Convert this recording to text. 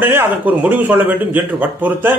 உடனே அதற்கு ஒரு முடிவு சொல்ல வேண்டும் என்று வற்புறுத்த.